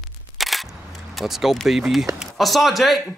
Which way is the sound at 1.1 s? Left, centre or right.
Centre.